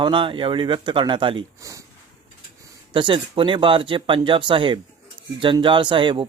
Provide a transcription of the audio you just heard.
भावना यावेळी व्यक्त करण्यात आली. तसेच पुणे बारचे पंजाब साहेब, जंजाळ साहेब.